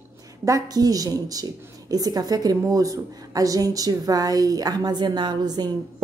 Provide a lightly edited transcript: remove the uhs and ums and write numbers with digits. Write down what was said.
Daqui, gente, esse café cremoso, a gente vai armazená-los em